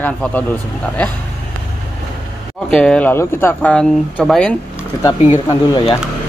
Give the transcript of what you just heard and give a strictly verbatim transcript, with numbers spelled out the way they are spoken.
Akan foto dulu sebentar ya. Oke, lalu kita akan cobain, kita pinggirkan dulu ya.